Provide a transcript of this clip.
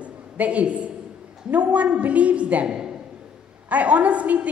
There is. No one believes them. I honestly think.